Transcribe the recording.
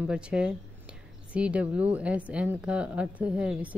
Number 6, CWSN का अर्थ है।